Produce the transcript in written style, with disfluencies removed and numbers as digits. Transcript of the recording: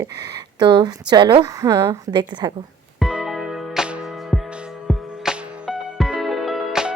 তো চলো দেখতে থাকো।